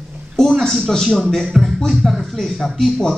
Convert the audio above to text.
Una situación de respuesta refleja tipo